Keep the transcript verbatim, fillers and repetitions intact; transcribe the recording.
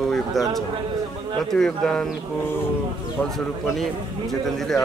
योगदान छ र त्यो योगदानको फलस्वरूप पनि चेतनजीले।